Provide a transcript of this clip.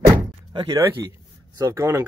Okie dokie. So I've gone and